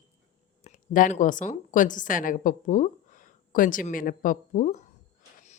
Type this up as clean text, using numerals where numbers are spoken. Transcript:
దానికోసం కొంచెం శనగపప్పు, కొంచెం మినపప్పు.